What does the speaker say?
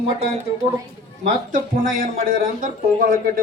ಮಠ ಅಂತ ತಿಳ್ಕೊಂಡು ಮತ್ತೆ ಪುನಃ ಏನು ಮಾಡಿದಾರೆ ಅಂದ್ರೆ ಪೌಗಳ ಕಡ್ಡೆ.